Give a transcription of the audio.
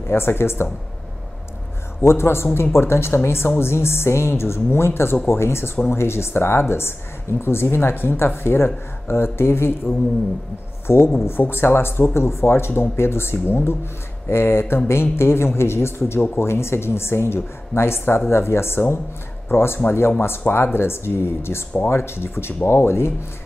Essa questão. Outro assunto importante também são os incêndios. Muitas ocorrências foram registradas, inclusive na quinta-feira teve um fogo, o fogo se alastrou pelo Forte Dom Pedro II. Também teve um registro de ocorrência de incêndio na Estrada da Aviação, próximo ali a umas quadras de esporte, de futebol ali.